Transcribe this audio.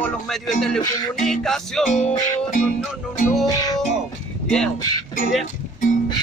Los medios de telecomunicación. No, no, no, no. Yeah.